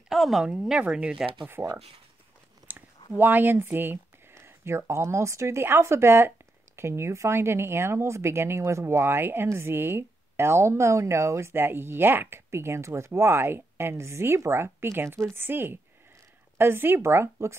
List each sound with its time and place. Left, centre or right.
0.1 s speech: centre
1.6 s speech: right
2.6 s a sound: right
3.2 s speech: right